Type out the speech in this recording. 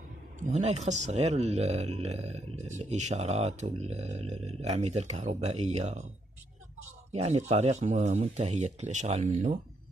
وهنا يخص غير الإشارات والأعمدة الكهربائية، يعني الطريق منتهية الإشغال منه.